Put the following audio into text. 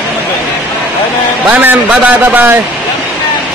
Bye ma'am, bye bye bye bye.